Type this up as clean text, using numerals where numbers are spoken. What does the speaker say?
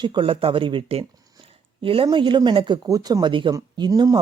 கொள்ள தவறிவிட்டேன். இளமையிலும் எனக்கு கூச்சம் அதிகம். இன்னும்.